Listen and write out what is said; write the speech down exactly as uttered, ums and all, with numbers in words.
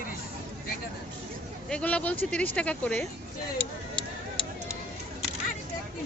এগুলা বলছি তিরিশ টাকা করে।